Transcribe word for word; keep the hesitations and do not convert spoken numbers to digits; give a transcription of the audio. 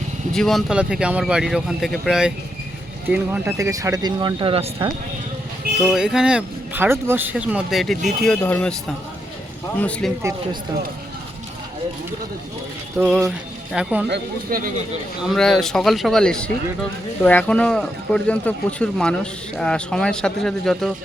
জীবনতলা থেকে আমার বাড়ির ওখান থেকে প্রায় তিন ঘন্টা থেকে সাড়ে তিন ঘন্টা রাস্তা। তো এখানে ভারতবর্ষের মধ্যে এটি দ্বিতীয় ধর্মস্থান, মুসলিম তীর্থস্থান। তো এখন আমরা সকাল সকাল এসেছি, তো এখনও পর্যন্ত প্রচুর মানুষ। সময়ের সাথে সাথে যত।